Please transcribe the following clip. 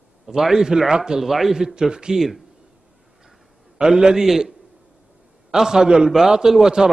ضعيف العقل، ضعيف التفكير، الذي أخذ الباطل وترك.